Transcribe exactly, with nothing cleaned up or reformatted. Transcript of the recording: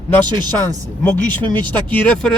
Naszej szansy. Mogliśmy mieć taki referendum.